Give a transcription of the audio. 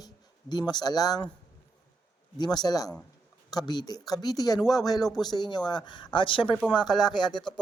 Dimasalang, Cavite. Cavite yan. Wow, hello po sa inyo. At syempre po mga kalaki, at ito po.